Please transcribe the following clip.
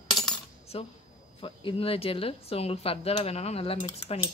So இந்த gel. So உங்களுக்கு ஃபர்தராக வேணும்னா நல்லா மிக்ஸ் பண்ணி.